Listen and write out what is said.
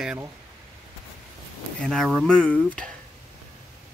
Panel, and I removed.